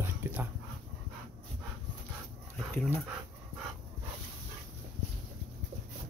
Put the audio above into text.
入ってた。入ってるな。